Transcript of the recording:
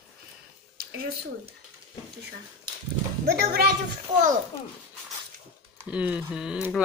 Рисует. Еще. Буду брать в школу. Угу.